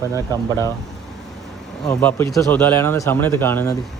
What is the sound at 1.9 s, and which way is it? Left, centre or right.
Speech, centre.